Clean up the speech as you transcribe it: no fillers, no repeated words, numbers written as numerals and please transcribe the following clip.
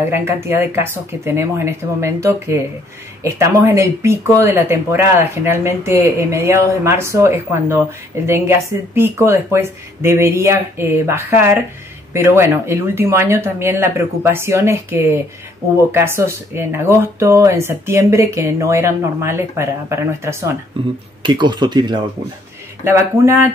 Gran cantidad de casos que tenemos en este momento, que estamos en el pico de la temporada. Generalmente en mediados de marzo es cuando el dengue hace el pico, después debería bajar, pero bueno, el último año también la preocupación es que hubo casos en agosto, en septiembre, que no eran normales para nuestra zona. ¿Qué costo tiene la vacuna? La vacuna